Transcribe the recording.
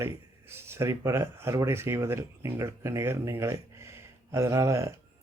சரிப்பட அறுவடை செய்வதில் உங்களுக்கு நிகர் நீங்களே. அதனால்.